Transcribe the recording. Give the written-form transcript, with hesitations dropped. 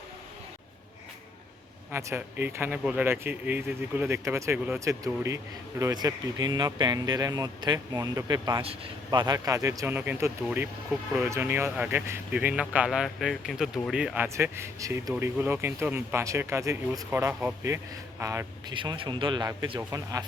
আচ্ছা, এইখানে বলে রাখি, এই যে যেগুলো দেখতে পাচ্ছ এগুলো হচ্ছে দড়ি রয়েছে বিভিন্ন প্যান্ডেলের মধ্যে। মণ্ডপে বাঁশ বাঁধার কাজের জন্য কিন্তু দড়ি খুব প্রয়োজনীয়। আগে বিভিন্ন কালারের কিন্তু দড়ি আছে, সেই দড়িগুলো কিন্তু বাঁশের কাজে ইউজ করা হবে। আর ভীষণ সুন্দর লাগবে যখন।